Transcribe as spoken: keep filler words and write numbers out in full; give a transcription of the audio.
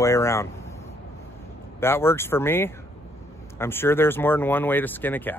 Way around. That works for me. I'm sure there's more than one way to skin a cat.